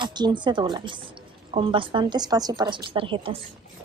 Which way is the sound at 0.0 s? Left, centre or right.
Centre.